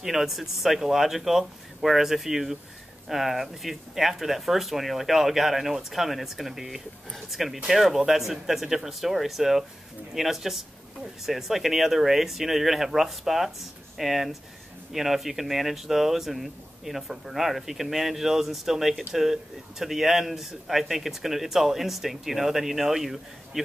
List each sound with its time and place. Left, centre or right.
0.0 s speech: centre